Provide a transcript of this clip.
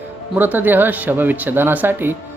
मृतदेह शवविच्छेदनासाठी.